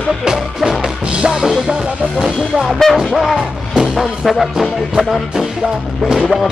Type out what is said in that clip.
Montserrat, Jamaica, Antigua.